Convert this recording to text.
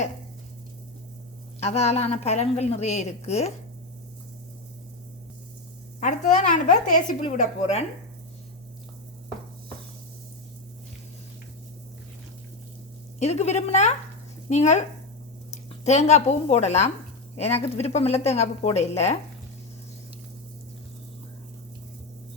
அதாலான பலன்கள் நிறைய இருக்குது. அடுத்ததாக நான் இப்போ தேசி புளி விட போகிறேன். இதுக்கு விரும்பினா நீங்கள் தேங்காய் பூவும் போடலாம். எனக்கு விருப்பம் இல்லை, தேங்காய் பூ போட இல்லை.